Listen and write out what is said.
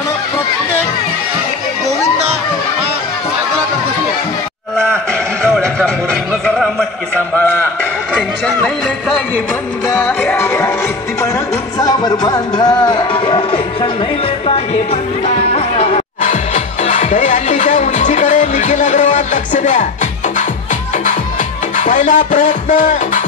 प्रत्येक गोविंदा हा साजरा करत असतो. गवळ्याच्या पोरींनो जरा मटकी सांभाळा. टेन्शन नाही लेता ये बंदा, किती पण उंचावर बांधा. टेन्शन नाही लेता ये बंदा. दहीहंडीच्या उंचीकडे निखिल अग्रवाल लक्ष द्या. पहिला प्रयत्न.